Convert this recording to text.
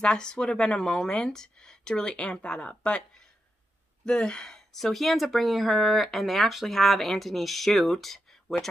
This would have been a moment to really amp that up. But so he ends up bringing her, and they actually have Antony shoot, which